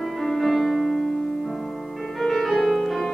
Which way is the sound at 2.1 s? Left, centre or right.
Centre.